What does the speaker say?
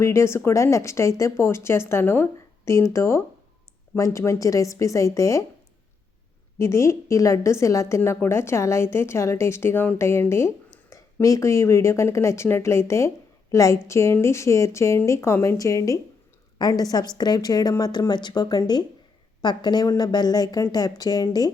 Videos కూడా next అయితే post చేస్తాను. దీంతో మంచి మంచి రెసిపీస్ అయితే. ఈ లడ్డూస్ ఎలా తిన్నా కూడా చాలా అయితే చాలా టేస్టీగా ఉంటాయండి. మీకు ఈ వీడియో కనుక నచ్చినట్లయితే లైక్ చేయండి, షేర్ చేయండి, కామెంట్ చేయండి అండ్ సబ్స్క్రైబ్ చేయడం మాత్రం మర్చిపోకండి. పక్కనే ఉన్న bell icon tap చేయండి.